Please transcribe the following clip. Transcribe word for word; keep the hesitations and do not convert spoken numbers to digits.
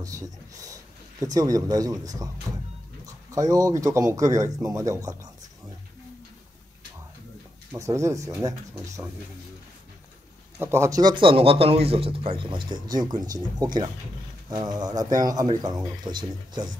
し、月曜日でも大丈夫ですか。火曜日とか木曜日は今まで多かったんですけどね。はい、まあ、それぞれですよね、その人に。あとはちがつは野方のウィズをちょっと書いてまして、じゅうくにちに大きなあラテンアメリカの音楽と一緒にジャズ。